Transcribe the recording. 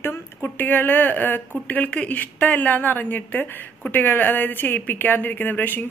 കുട്ടികൾക്ക് ഇഷ്ടമല്ല എന്നറിഞ്ഞിട്ട് കുട്ടികൾ അതായത് ചെയ്യിപ്പിക്കാണ്ടിരിക്കുന്ന, ബ്രഷിങ്.